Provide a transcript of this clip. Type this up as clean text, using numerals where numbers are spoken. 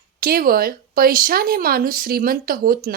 केवळ पैशाने माणूस श्रीमंत होत नाही.